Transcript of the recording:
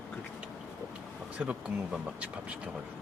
그렇게 막 새벽 근무반 막 집합시켜가지고.